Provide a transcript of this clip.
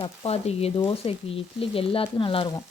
சப்பாத்திக்கு, தோசைக்கு, இட்லிக்கு எல்லாத்துக்கும் நல்லாயிருக்கும்.